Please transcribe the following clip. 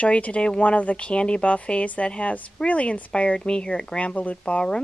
Show you today one of the candy buffets that has really inspired me here at Grand Volute Ballroom.